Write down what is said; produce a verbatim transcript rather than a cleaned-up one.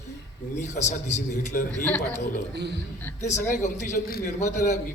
मी कसा दिसेन हिटलर हेही पाठवलं. ते सगळ्या गमती जमती निर्मात्याला मी.